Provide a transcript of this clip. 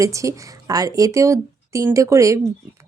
করেছি। আর এতেও তিনটে করে।